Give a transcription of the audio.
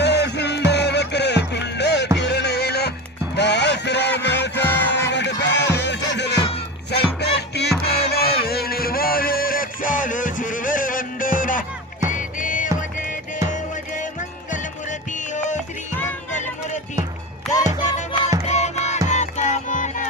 सुंदर वक्रतुंड त्रिनयना, दास रामाचा वटपावे सजले, संकष्टी पावावे निर्वावे रक्षावे सुरवर वंदना. जय देव जय देव जय मंगल मूर्ती, ओ श्री मंगल मूर्ती, दर्शन मात्रे माना कामना.